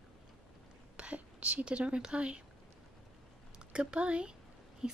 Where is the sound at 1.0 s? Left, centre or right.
Right.